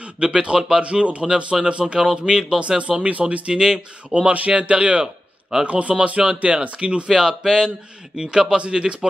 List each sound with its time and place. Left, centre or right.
0.0 s speech: right
1.2 s speech: centre
3.1 s speech: right
3.4 s speech: centre
4.1 s speech: right
5.0 s a sound: centre
5.7 s speech: right
7.1 s speech: centre